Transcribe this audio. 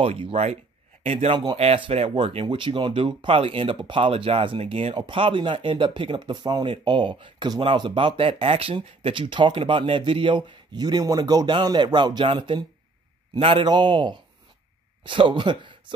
You, right? And then I'm going to ask for that work. And what you going to do? Probably end up apologizing again, or probably not end up picking up the phone at all. Because when I was about that action that you talking about in that video, you didn't want to go down that route, Jonathan. Not at all. So.